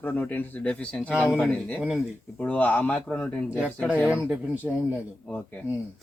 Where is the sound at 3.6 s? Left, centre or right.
Centre.